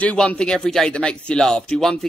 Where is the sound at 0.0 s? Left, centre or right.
Left.